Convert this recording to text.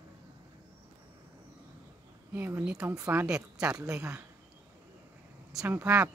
นี่วันนี้ท้องฟ้าแดดจัดเลยค่ะ ช่างภาพ